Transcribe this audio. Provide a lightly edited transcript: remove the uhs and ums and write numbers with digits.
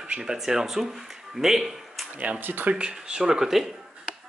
Je n'ai pas de siège en dessous, mais il y a un petit truc sur le côté.